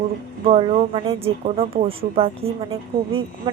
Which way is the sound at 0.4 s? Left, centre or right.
Right.